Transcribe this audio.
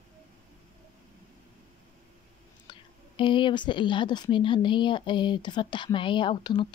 هي بس الهدف منها ان هي تفتح معايا أو تنطط.